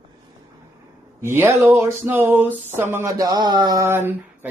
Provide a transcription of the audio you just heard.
Yellow or snow sa mga daan.